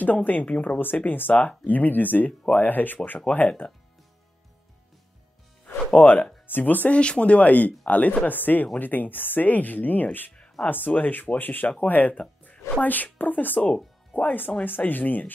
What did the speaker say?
Dá um tempinho para você pensar e me dizer qual é a resposta correta. Ora, se você respondeu aí a letra C, onde tem 6 linhas, a sua resposta está correta. Mas, professor, quais são essas linhas?